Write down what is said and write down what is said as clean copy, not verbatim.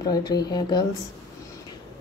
Embroidery है girls.